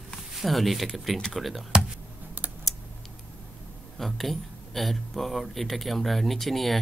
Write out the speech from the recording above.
তাহলে এটাকে প্রিন্ট করে দাও। ওকে, এরপর এটাকে আমরা নিচে নিয়ে।